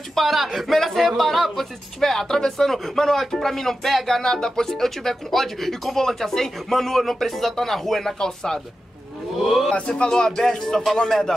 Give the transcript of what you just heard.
Te parar, melhor você reparar, pois se estiver atravessando, mano, aqui pra mim não pega nada, pois se eu tiver com ódio e com volante a 100, mano, eu não precisa estar na rua, é na calçada. Você falou a best, só falou merda.